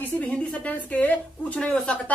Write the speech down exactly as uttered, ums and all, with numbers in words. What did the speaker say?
किसी भी हिंदी सेंटेंस के कुछ नहीं हो सकता।